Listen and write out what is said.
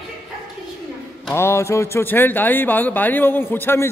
아, 저 제일 나이 많이 먹은 고참이.